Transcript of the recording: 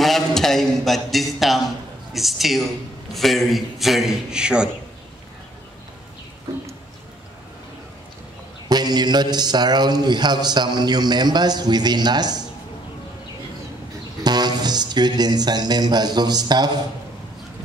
Have time, but this term is still very, very short. When you notice around, we have some new members within us, both students and members of staff.